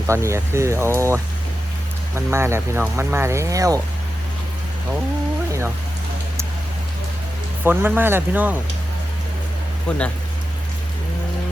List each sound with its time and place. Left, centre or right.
0.1 s speech: centre
5.5 s rain on surface: centre
7.6 s speech: centre